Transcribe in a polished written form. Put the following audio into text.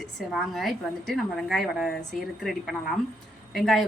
சரி வாங்க, இப்போ வந்துட்டு நம்ம வெங்காய வடை செய்யறதுக்கு ரெடி பண்ணலாம். வெங்காய.